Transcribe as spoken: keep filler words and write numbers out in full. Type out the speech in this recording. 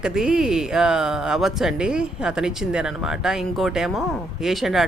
అది అవ్వచ్చండి, అతను ఇచ్చిందేనమాట. ఇంకోటేమో ఏషియన్.